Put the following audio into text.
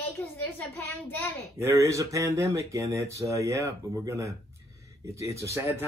Because there's a pandemic. There is a pandemic, and it's, yeah, we're going to, it's a sad time.